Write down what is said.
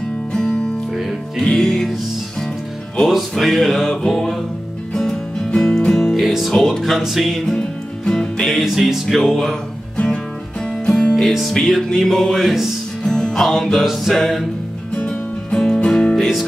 Vergiss, was früher war. Es hat keinen Sinn, das ist klar. Es wird niemals anders sein. Das